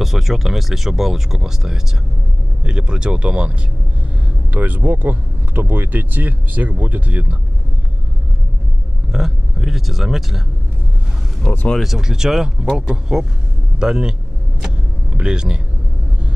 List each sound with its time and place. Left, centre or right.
0.0 s speech: centre; by 7.3 s right
9.1 s speech: centre
11.5 s speech: left
11.8 s speech: centre
15.1 s speech: centre